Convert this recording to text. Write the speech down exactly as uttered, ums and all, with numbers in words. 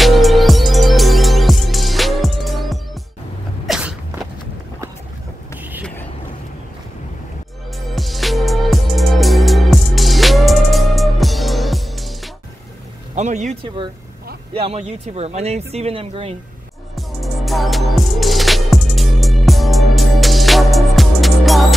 I'm a YouTuber. Huh? Yeah, I'm a YouTuber. My name's Stephen M. Green.